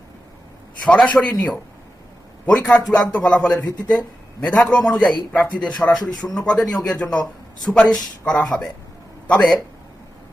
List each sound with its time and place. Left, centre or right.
0.9 s a man's voice: centre
2.5 s a man's voice: centre
6.0 s speech: left
6.3 s a man's voice: centre
7.6 s a man's voice: centre